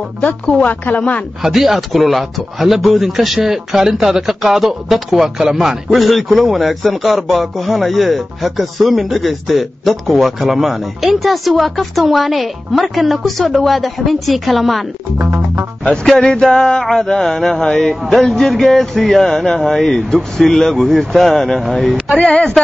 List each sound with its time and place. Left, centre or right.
0.2 s speech: left
1.4 s speech: centre
15.1 s music: right
16.1 s speech: centre
22.2 s speech: centre